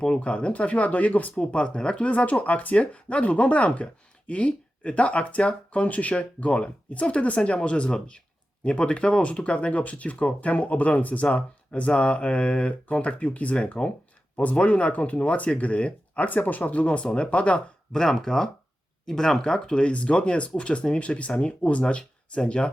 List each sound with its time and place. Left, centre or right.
0.2 s speech: left
1.4 s speech: left
17.9 s speech: centre